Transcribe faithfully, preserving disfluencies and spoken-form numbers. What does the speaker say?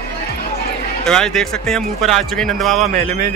तो गाइस देख सकते हैं हम ऊपर आ चुके हैं नंद बाबा महल में।